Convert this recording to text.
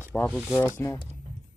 Sparkle Girl Snap.